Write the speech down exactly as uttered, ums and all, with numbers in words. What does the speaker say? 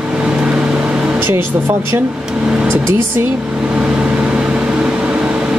Change the function to D C.